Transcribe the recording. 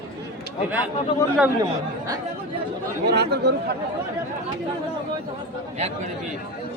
কত গরু যাবি না মোর হাতের গরু। একবারে 20।